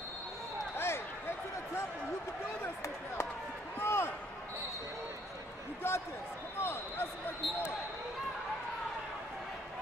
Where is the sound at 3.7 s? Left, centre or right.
Left.